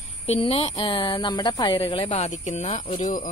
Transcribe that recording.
പിന്നെ നമ്മുടെ പയറുകളെ ബാധിക്കുന്ന ഒരു